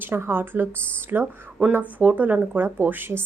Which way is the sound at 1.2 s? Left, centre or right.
Centre.